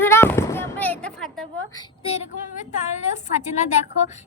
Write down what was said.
আজকে আমরা এটা ফাটাবো। তো এরকম ভাবে টানলেও ফাটে না, দেখো।